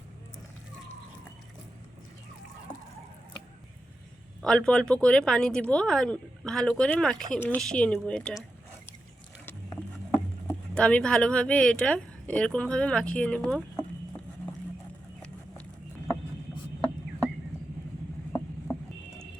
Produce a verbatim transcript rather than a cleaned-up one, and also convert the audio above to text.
অল্প অল্প করে পানি দিব আর ভালো করে মাখিয়ে মিশিয়ে নেব এটা। তো আমি ভালোভাবে এটা এরকমভাবে মাখিয়ে নেব।